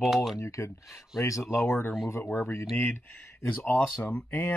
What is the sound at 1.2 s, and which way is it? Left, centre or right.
Speech, left.